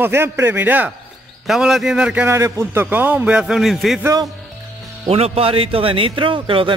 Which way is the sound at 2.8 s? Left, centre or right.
Right.